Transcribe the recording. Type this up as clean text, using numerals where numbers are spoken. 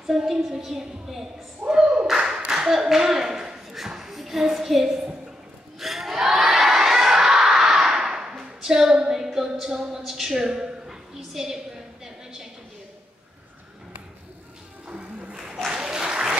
Some things we can't fix. But why? Because kids. Tell 'em, Mako, tell 'em what's true. You said it, bro. That much I can do.